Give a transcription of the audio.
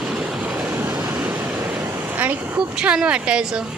आणि खूप छान वाटायचं.